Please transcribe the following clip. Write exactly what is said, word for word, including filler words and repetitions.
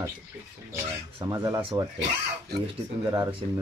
समाजाला असं वाटतं की एस टीतून जर आरक्षण.